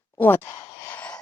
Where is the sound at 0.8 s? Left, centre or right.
Centre.